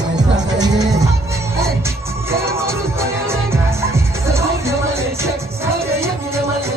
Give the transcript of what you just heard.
Sa doom dama lay check.